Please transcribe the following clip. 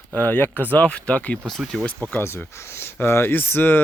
Як казав, так і по суті ось показую. Із